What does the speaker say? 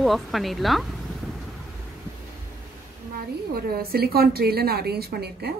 Of பண்ணிடலாம். இந்த மாதிரி ஒரு சிலிக்கான் ட்ரேல நான் அரேஞ்ச் பண்ணியிருக்கேன்.